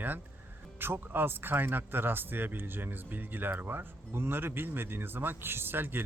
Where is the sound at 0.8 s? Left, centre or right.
Right.